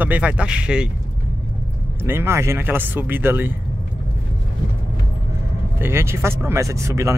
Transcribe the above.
Também vai estar cheio. Nem imagina aquela subida ali. Tem gente que faz promessa de subir lá no